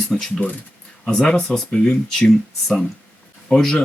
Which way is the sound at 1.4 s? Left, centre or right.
Centre.